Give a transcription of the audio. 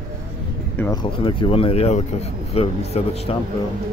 אם אנחנו הולכים לכיוון העירייה ומסעדת שטמפר.